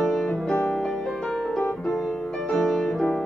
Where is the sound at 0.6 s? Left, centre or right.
Left.